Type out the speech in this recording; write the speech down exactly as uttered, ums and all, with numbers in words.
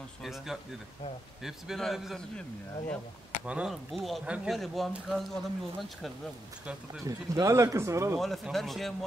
Sonra. Eski atleti. Hepsi beni ailemi zannediyor. Ya. Allah Allah. Bana Oğlum bu, bu herkes- var ya, bu amca ağzı adamı yoldan çıkarır ha bu. Çıkartır. Ne alakası var oğlum? Muhalefet her şeye.